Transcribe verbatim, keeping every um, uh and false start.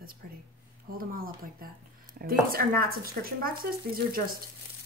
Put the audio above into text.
That's pretty. Hold them all up like that. These are not subscription boxes. These are just